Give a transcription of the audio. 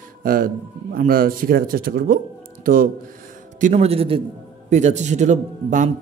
আমরা শিখে রাখার চেষ্টা করব। তো 3 নম্বর যেটা পেয়ে যাচ্ছি সেটা হলো বাম।